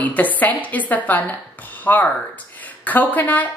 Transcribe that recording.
The scent is the fun part. Coconut.